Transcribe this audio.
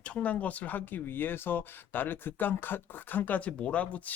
엄청난 것을 하기 위해서 나를 극한까지 몰아붙이는.